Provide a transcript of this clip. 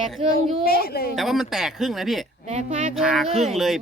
ตกเครื่องอยู่ แต่ว่ามันแตกครึ่งนะพี่ แตกผ่า ผ่าครึ่งเลย